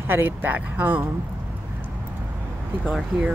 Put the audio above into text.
Headed back home. People are here.